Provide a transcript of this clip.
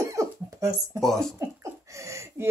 Bust. Bust 'em.